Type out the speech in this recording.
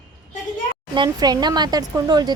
ನನ್ನ ಫ್ರೆಂಡ್ನ ಮಾತಾಡ್ಸ್ಕೊಂಡು ಅವಳ ಜೊತೆ.